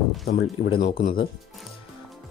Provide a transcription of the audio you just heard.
നമ്മൾ ഇവിടെ നോക്കുന്നത്.